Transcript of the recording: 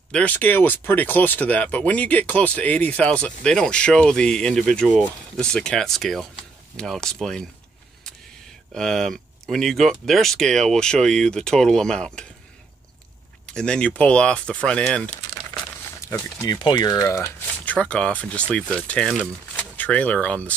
Their scale was pretty close to that, but when you get close to 80,000, they don't show the individual. This is a CAT scale. I'll explain. When you go, their scale will show you the total amount. And then you pull off the front end. You pull your truck off and just leave the tandem trailer on the